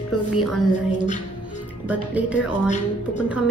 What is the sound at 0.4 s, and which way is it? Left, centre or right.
Speech, centre.